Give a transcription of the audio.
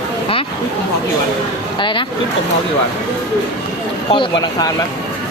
ฮะ ผมพอกี่วัน อะไรนะ ชุดผมพอกี่วัน พอถึงวันอังคารไหม?